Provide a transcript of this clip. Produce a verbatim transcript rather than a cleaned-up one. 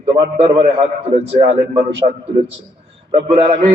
তোমার দরবারে হাত তুলেছে, আলেম মানুষ হাত তুলেছে। রব্বুল আলামিন।